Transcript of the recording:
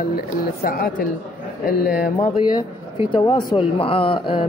الساعات الماضية في تواصل مع.